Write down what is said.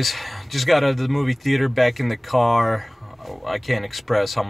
Just got out of the movie theater, back in the car. I can't express how